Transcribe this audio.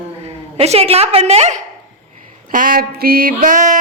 ரிஷி, clap பண்ணு. Happy.